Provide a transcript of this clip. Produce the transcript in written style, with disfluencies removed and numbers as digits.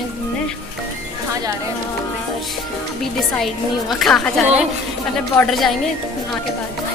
घूमने। कहाँ जा रहे हैं? और अभी डिसाइड नहीं हुआ कहाँ जा रहे हैं, मतलब बॉर्डर जाएंगे वहाँ के बाद।